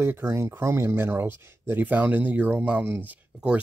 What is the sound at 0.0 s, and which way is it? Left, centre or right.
Speech, right.